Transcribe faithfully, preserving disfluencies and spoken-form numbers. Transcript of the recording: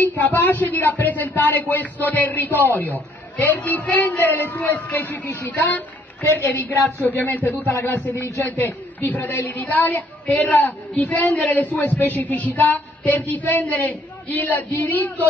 Capace di rappresentare questo territorio, per difendere le sue specificità, per, e ringrazio ovviamente tutta la classe dirigente di Fratelli d'Italia, per difendere le sue specificità, per difendere il diritto.